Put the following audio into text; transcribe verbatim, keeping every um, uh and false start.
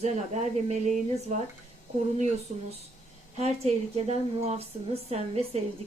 Güzel haber ve meleğiniz var. Korunuyorsunuz. Her tehlikeden muafsınız sen ve sevdikleriniz.